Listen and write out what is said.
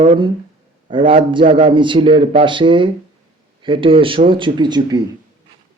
রাত জাগা মিছিলের পাশে হেঁটে এসো চুপি চুপি।